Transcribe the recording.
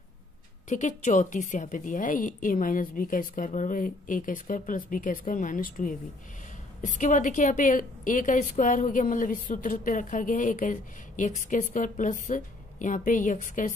ठीक है, 34 यहाँ पे दिया है, ये ए माइनस बी का स्क्वायर बराबर ए का square plus B का square minus 2ab। इसके बाद देखिए यहाँ पे ए का स्क्वायर हो गया, मतलब इस सूत्र पे रखा गया है ए का एक्स का स्क्वायर प्लस यहाँ पे एक्स का।